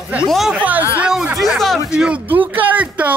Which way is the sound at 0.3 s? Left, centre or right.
Centre.